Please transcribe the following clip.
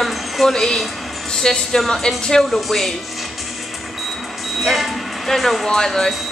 Quality system until the Wii. Yeah. Don't know why though.